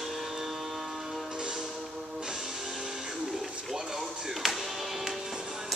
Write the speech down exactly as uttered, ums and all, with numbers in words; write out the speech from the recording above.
Cool one oh two.